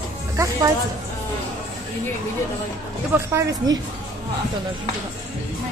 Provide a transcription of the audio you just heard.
Ka khipā. Ibo khipā ni. Tono.